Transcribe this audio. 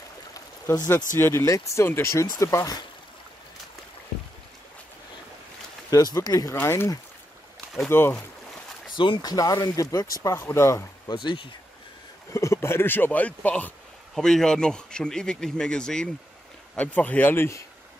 Das ist jetzt hier die letzte und der schönste Bach. Der ist wirklich rein. Also so einen klaren Gebirgsbach oder weiß ich, Bayerischer Waldbach habe ich ja noch schon ewig nicht mehr gesehen. Einfach herrlich.